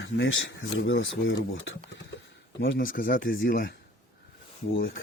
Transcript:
Миш зробила свою роботу. Можна сказати, з'їла вулик.